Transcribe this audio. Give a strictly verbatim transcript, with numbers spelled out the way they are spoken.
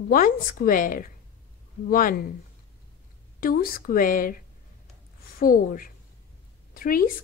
one square, one, two square, four, three.